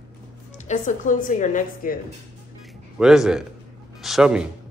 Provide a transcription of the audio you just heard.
It's a clue to your next gift. What is it? Show me.